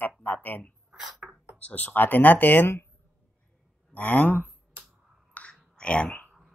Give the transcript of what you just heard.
Step natin. So, sukatin natin ng, ayan.